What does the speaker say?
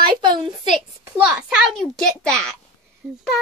iPhone 6 Plus. How do you get that? Bye.